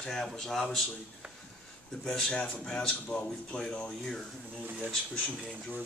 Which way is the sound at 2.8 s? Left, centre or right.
Left.